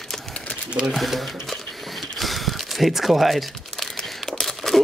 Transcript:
Fates collide.